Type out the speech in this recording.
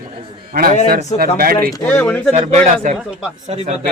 ಅಣ್ಣ, sir, sir, ಬ್ಯಾಡ್ರಿ sir, ಬೇಡ ಸರ್. ಸರ್.